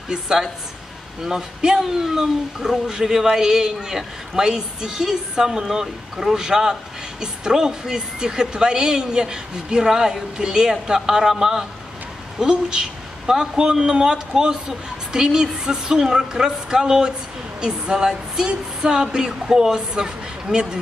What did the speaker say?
Писать. Но в пенном кружеве варенья мои стихи со мной кружат, и строфы из стихотворенья вбирают лето аромат. Луч по оконному откосу стремится сумрак расколоть, и золотится абрикосов.